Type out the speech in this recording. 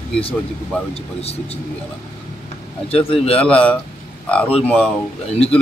చేసామని చెప్పి భావించే పరిస్థితి వచ్చింది ఈవేళ. అంచేత ఈవేళ ఆ రోజు మా ఎన్నికలు.